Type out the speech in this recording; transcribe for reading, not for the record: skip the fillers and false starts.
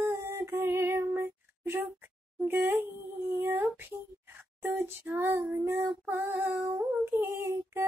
अगर मैं रुक गई अभी तो जा न पाऊंगी।